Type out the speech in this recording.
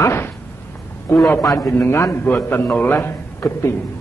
Kula panjenengan boten oleh geting.